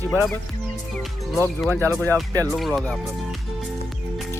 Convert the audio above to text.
બરાબર, બ્લોગ જોવાનું ચાલુ કરજો. આ પહેલો બ્લોગ આપણો.